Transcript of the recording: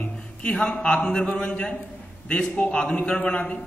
कि हम आत्मनिर्भर बन जाएं, देश को आधुनिकीकरण बना दें।